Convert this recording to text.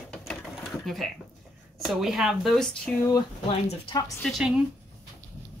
Okay, so we have those two lines of top stitching.